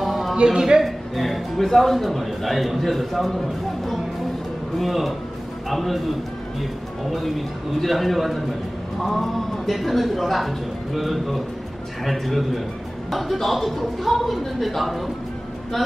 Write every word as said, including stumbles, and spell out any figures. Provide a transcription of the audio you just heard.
얘기를? 네, 두 분이 싸우신단 말이에요. 나이 연세에서 싸운단 말이에요. 그러면 아무래도 이 어머님이 자꾸 의지하려고 한단 말이에요. 아, 내 편을 들어라. 그렇죠. 그거를 또 잘 들어드려야 돼요. 아, 근데 나도 그렇게 하고 있는데 나름.